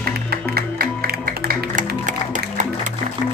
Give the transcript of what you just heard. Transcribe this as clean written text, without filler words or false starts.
(no speech)